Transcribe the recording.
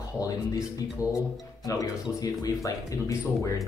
Calling these people that we associate with. Like, it'll be so weird.